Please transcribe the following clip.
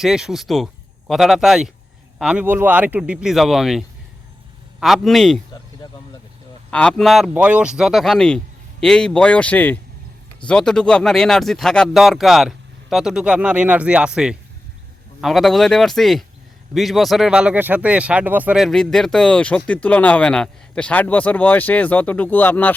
সে সুস্থ, কথাটা তাই। আমি বলবো আর একটু ডিপলি যাব আমি। আপনি আপনার বয়স যতখানি, এই বয়সে যতটুকু আপনার এনার্জি থাকার দরকার ততটুকু আপনার এনার্জি আছে। আমার কথা বুঝাইতে পারছি? 20 বছরের বালকের সাথে 60 বছরের বৃদ্ধের তো শক্তির তুলনা হবে না। তো 60 বছর বয়সে যতটুকু আপনার